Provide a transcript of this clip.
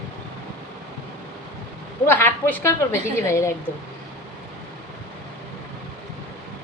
পুরো হাত পরিষ্কার করবে দিদি ভাইয়ের একদম।